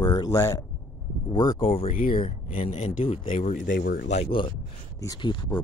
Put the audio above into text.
Were let work over here, and dude, they were like, look, these people were